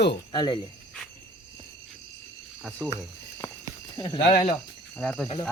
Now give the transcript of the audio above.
આ લઈ લે. આ શું હે? હેલો. અરે આ તો.